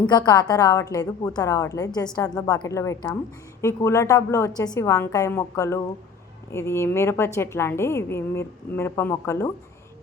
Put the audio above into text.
ఇంకా కాత రావట్లేదు, పూత రావట్లేదు. జస్ట్ అందులో బకెట్లో పెట్టాము. ఈ కూలర్ టబ్లో వచ్చేసి వంకాయ మొక్కలు, ఇది మిరప చెట్లు అండి. ఇవి మిరప మొక్కలు.